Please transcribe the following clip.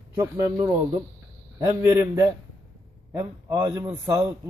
Çok memnun oldum. Hem verimde hem ağacımın sağlıklı.